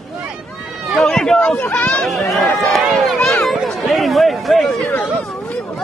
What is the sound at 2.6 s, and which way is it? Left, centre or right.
Run, centre.